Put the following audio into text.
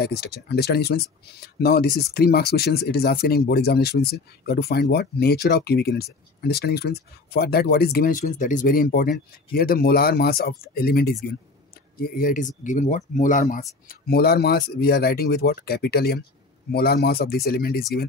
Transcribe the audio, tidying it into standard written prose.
Structure. Understanding, students? Now this is 3 marks questions. It is asking in board examination, students. You have to find what nature of cubic units. Understanding, students? For that, what is given, students? That is very important. Here the molar mass of the element is given. Here it is given what? Molar mass. Molar mass we are writing with what? Capital M. Molar mass of this element is given.